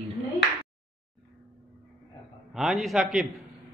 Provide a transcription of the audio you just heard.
हाँ जी साकिब।